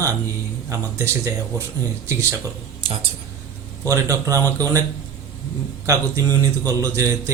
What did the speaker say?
আমি আমার দেশে যাই চিকিৎসা করব। আচ্ছা। পরে ডক্টর আমাকে অনেক কাকুতি মিনতি করলো যে।